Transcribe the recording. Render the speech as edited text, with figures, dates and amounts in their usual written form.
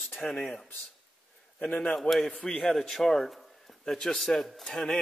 10 amps. And then that way, if we had a chart that just said 10